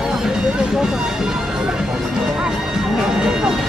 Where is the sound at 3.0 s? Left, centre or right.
Centre.